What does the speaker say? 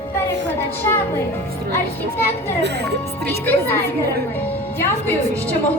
Перекладачами, архітекторами і дизайнерами. Дякую, що могла.